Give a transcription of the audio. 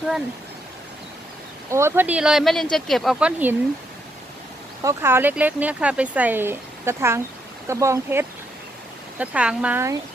พื่อน โอ้ยพอดีเลยแม่ลินจะเก็บเอาก้อนหิน ขาวๆเล็กๆเนี่ยค่ะ ไปใส่กระถางกระบองเพชร กระถางไม้